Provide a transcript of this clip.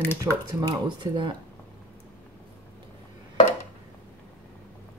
And the chopped tomatoes to that.